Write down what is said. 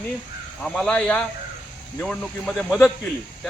आम्हाला या निवडणुकीमध्ये मदत केली.